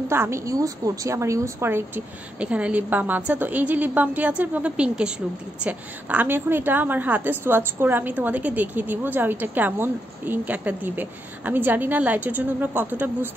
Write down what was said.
আমি ইউজ করছি, আমার ইউজ করা একটি এখানে লিপ বাম আছে। তো এই যে লিপ বামটি আছে তোমাকে পিঙ্কিশ লুক দিচ্ছে। আমি এখন এটা আমার হাতে সোয়াচ করে আমি তোমাদেরকে দেখিয়ে দিব যে এটা কেমন পিঙ্ক একটা দিবে। আমি জানি না লাইটের জন্য তোমরা কতটা বুঝতে